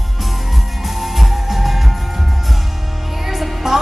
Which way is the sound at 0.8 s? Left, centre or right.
Centre.